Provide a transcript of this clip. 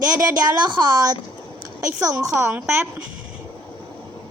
เดี๋ยวเดี๋ยวเดี๋ยวเราขอ ไปส่งของแป๊บ